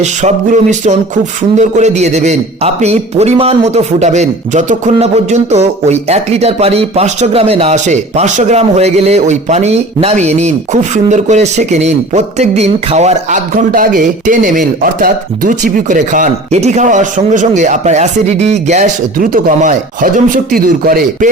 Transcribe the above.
সবগুলো মিশ্রণ খুব সুন্দর করে দিয়ে দেবেন। আপনি পরিমাণ মতো ফুটাবেন যতক্ষণ না পর্যন্ত ওই 1 লিটার পানি 500 গ্রামে না আসে। 500 গ্রাম হয়ে গেলে ওই পানি নামিয়ে নিন, খুব সুন্দর করে সেকে নিন। প্রত্যেক দিন খাওয়ার আধ ঘন্টা আগে 10 ml অর্থাৎ 2 চিপি করে খান। এটি খাওয়ার সঙ্গে সঙ্গে আপনার অ্যাসিডিটি, গ্যাস দ্রুত কমায়, হজম শক্তি দূর করে।